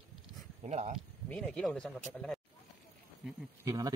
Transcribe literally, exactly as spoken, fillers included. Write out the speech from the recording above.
என்னடா மீனை கீழே வந்துச்சான்னு பார்த்தேன். இது நல்லா.